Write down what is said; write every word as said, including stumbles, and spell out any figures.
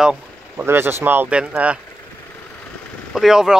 But there is a small dent there. But the overall